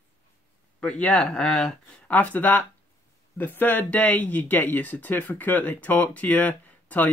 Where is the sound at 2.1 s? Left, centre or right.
Centre.